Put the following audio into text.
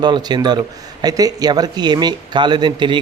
చెందారు. అయితే ఎవరికి ఏమీ కాలేదని తెలియ.